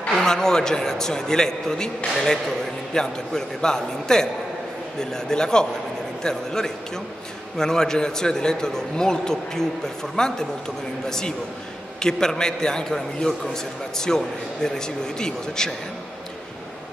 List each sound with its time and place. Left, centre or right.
0.2 s a man's voice: centre
2.9 s a man's voice: centre